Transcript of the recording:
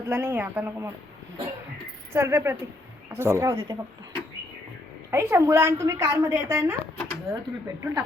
नाही, आता नको मला. चल रे प्रतीक, असंच चला. राहू देते फक्त. आई शंभूला आणि तुम्ही कारमध्ये येताय ना? तुम्ही पेट्रोल.